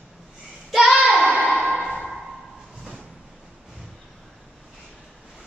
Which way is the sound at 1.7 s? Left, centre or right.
Centre.